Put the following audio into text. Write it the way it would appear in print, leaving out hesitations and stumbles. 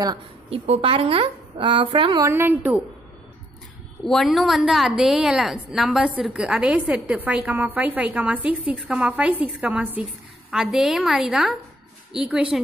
இப்போ பாருங்க, from 1 and 2, ஒன்றும் வந்து அதே நம்பர்ஸ் இருக்கு, அதே set 5, 5, 5, 6, 6, 5, 6, 6. அதே மாதிரி தான் ஈக்குவேஷன்.